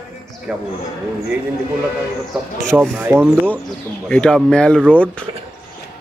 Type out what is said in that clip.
সব বন্ধ। এটা ম্যাল রোড।